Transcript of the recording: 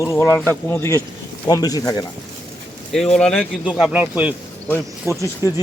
গরু ওলানটা কোনো দিকে কম বেশি থাকে না। এই ওলানে কিন্তু আপনার ওই 25 কেজি।